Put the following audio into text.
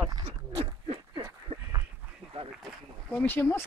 Bo mi się mózg.